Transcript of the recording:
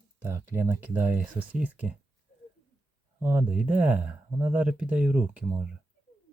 Так, Лена кидає сосиски. О, да йде. Вона зараз піде і в руки може.